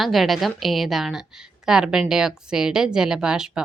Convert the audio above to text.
ഘടകം ഏതാണ്? Carbon dioxide, ജലബാഷ്പം.